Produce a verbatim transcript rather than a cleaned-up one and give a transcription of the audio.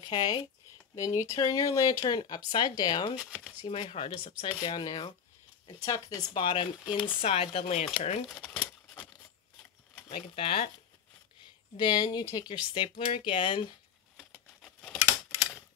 Okay, then you turn your lantern upside down. See, my heart is upside down now. And tuck this bottom inside the lantern like that. Then you take your stapler again.